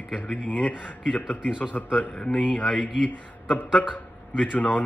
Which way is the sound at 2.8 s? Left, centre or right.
Centre.